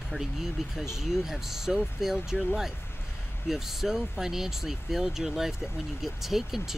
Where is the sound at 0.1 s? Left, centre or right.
Centre.